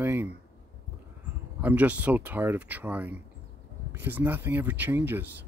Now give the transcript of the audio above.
Same. I'm just so tired of trying because nothing ever changes.